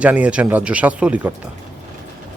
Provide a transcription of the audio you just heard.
জানিয়েছেন রাজ্য স্বাস্থ্য অধিকর্তা।